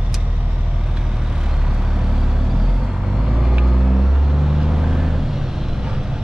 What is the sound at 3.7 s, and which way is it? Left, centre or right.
Vehicle, centre.